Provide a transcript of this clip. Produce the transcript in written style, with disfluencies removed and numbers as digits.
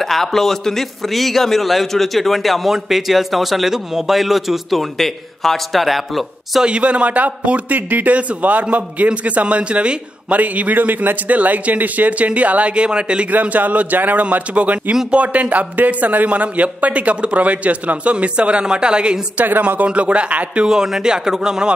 యాప్లో వస్తుంది. ఫ్రీగా మీరు లైవ్ చూడొచ్చు, ఎటువంటి అమౌంట్ పే చేయాల్సిన అవసరం లేదు మొబైల్లో చూస్తూ ఉంటే హాట్స్టార్ యాప్లో. సో ఇవన్నమాట పూర్తి details warm up గేమ్స్కి సంబంధించినవి. మరి ఈ వీడియో మీకు నచ్చితే లైక్ చేయండి, షేర్ చేయండి. అలాగే మన టెలిగ్రామ్ ఛానల్లో జాయిన్ అవ్వడం మర్చిపోకండి. ఇంపార్టెంట్ అప్డేట్స్ అనేవి మనం ఎప్పటికప్పుడు ప్రొవైడ్ చేస్తున్నాం, సో మిస్ అవ్వరు అనమాట. అలాగే ఇన్స్టాగ్రామ్ అకౌంట్లో కూడా యాక్టివ్గా ఉండండి, అక్కడ కూడా మనం